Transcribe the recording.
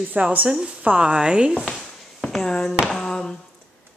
2005, and